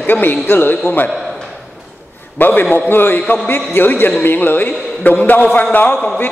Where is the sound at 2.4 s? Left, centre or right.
Left.